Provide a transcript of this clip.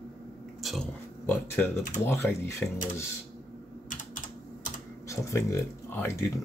So, but the BlockID thing was something that I didn't